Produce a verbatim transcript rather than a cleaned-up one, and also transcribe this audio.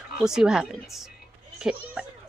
We'll see what happens. Okay, bye.